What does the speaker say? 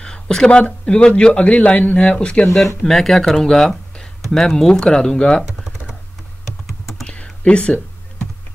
उसके बाद व्यूअर्स जो अगली लाइन है उसके अंदर मैं क्या करूँगा, मैं मूव करा दूंगा इस।